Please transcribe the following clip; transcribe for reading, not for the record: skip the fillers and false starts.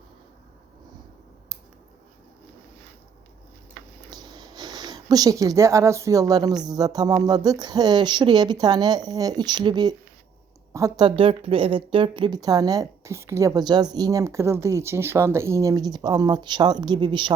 Bu şekilde ara su yollarımızı da tamamladık. Şuraya bir tane üçlü bir, hatta dörtlü, evet dörtlü bir tane püskül yapacağız. İğnem kırıldığı için şu anda iğnemi gidip almak gibi bir